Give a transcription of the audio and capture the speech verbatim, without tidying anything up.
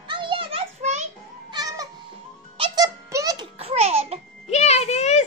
Oh yeah, that's right. Um, it's a big crib. Yeah, it is.